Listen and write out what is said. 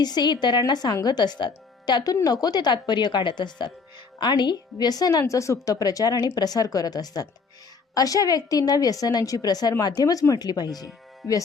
किस्से इतरांना सांगत असतात, त्यातून नको ते तात्पर्य काढत असतात आणि व्यसनांचा सुप्त प्रचार आणि प्रसार करत असतात. अशा व्यक्तींना व्यसनांची प्रसार माध्यमच म्हटली पाहिजे.